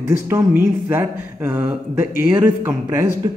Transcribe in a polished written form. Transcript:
This term means that the air is compressed.